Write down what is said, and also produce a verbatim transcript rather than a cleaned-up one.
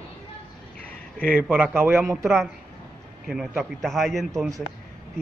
Eh, por acá voy a mostrar que nuestra pitahaya entonces.